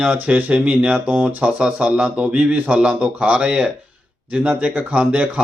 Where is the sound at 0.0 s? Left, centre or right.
Right.